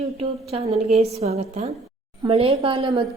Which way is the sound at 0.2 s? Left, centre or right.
Right.